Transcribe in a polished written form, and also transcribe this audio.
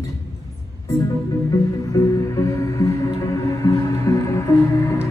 (no speech)